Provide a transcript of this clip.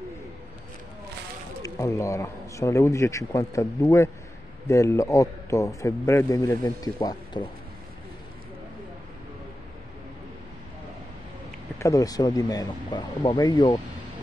Allora, sono le 11:52 del 8 febbraio 2024. Peccato che sono di meno qua. Vabbè, meglio.